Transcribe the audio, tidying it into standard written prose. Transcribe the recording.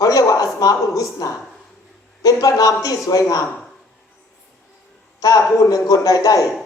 เขาเรียกว่าอัสมาอุลฮุสนา เป็นพระนามที่สวยงาม ถ้าผู้หนึ่งคนใดได้